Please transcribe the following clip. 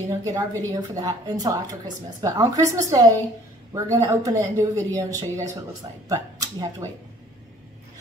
You don't get our video for that until after Christmas. But on Christmas Day, we're gonna open it and do a video and show you guys what it looks like. But you have to wait.